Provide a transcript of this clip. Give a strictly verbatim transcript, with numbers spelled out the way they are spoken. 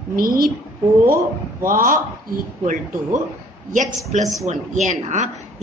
Me போ வா equal to x plus one. ஏன்னா.